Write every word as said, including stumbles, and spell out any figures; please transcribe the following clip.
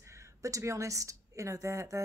But to be honest, you know, they're, they're